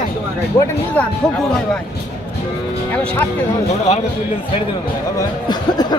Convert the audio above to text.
ওটা নিয়ে যান, খুব দূর হয় ভাই। এখন 7 কেজি হবে। ভালো করে তুললেন, ছেড়ে দেবেন ভাই।